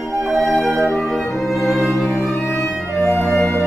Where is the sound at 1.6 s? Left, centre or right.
Centre.